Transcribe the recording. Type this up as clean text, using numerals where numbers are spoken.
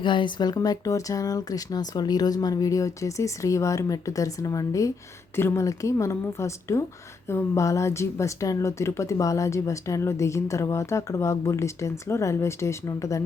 Guys, welcome back to our channel Krishna's world. ఈరోజు మన video వచ్చేసి శ్రీవారి మెట్టు దర్శనం అండి. తిరుమలకి మనము ఫస్ట్ బాలాజీ బస్ స్టాండ్లో, తిరుపతి బాలాజీ బస్ స్టాండ్లో దిగిన తర్వాత అక్కడ వాకబుల్ డిస్టెన్స్లో రైల్వే స్టేషన్ ఉంటుందండి.